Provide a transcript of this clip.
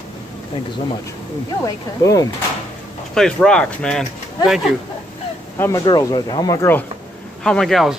Thank you so much. Boom. You're welcome. Boom. This place rocks, man. Thank you. How my girls right there? How my girl? How my gals?